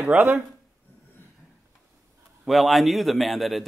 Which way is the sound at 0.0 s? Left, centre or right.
Right.